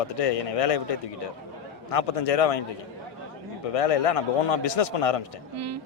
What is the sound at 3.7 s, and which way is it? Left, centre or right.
A man's voice, left.